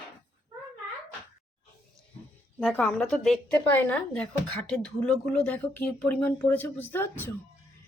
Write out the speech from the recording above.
দেখো আমরা তো দেখতে পাই না, দেখো খাটে ধুলোগুলো দেখো কি পরিমাণ পড়েছে, বুঝতে পারছো?